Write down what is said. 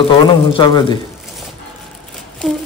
To nang chakha di.